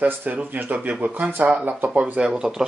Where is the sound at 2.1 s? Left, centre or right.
Centre.